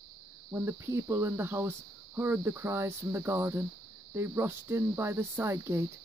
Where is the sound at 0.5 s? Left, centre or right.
Centre.